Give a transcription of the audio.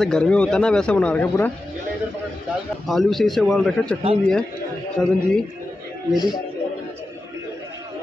घर में होता है ना वैसा बना रखा है पूरा। आलू से इसे उबाल रखा है, चटनी भी है जी ये भी।